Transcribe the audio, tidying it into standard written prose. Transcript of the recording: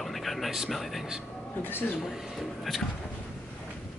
When they got nice smelly things. No, this is wet. Let's go.